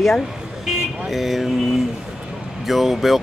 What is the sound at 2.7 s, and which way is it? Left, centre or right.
Speech, centre.